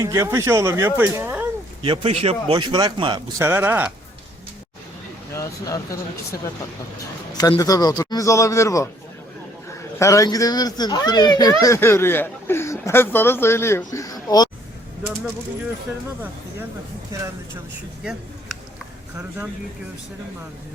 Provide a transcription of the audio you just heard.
Yapış oğlum, yapış. Yapış yap, boş bırakma. Bu sever ha. Yasin arkadan iki sefer patlattı. Sen de tabii oturmamız olabilir bu. Her an gidebilirsin Silivri'ye. Ben sana söyleyeyim. Dönme bugün göğüslerime baktı. Gel bakayım, Kerem'le çalışıyor. Gel. Karıdan büyük göğüslerim var diyor.